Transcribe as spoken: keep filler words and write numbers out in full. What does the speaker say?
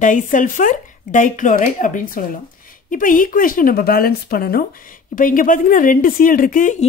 டைசல்ஃபர் dichloride அப்படின்னு சொல்லலாம். இப்போ ஈக்குவேஷனை நம்ம பேலன்ஸ் பண்ணணும். இப்போ இங்கே பார்த்தீங்கன்னா ரெண்டு சிஎல் இருக்குது.